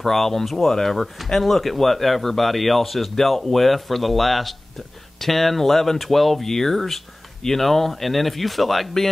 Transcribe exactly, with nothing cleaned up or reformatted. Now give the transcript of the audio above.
Problems, whatever. And look at what everybody else has dealt with for the last ten, eleven, twelve years, you know. And then if you feel like being